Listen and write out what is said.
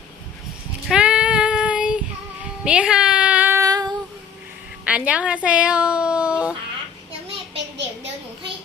Hi 你好 안녕하세요 ยังแม่เป็นเด็กเดี๋ยวหนูให้